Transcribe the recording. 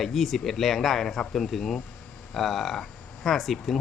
21 แรงได้นะครับ จนถึง50ถึง